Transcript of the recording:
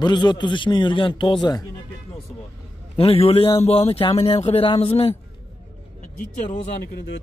133 ming yurgan, toza. Пятно si bor. Uni yo'li ham bormi, kamini ham qilib beramizmi? Jicha ro'zani kunida.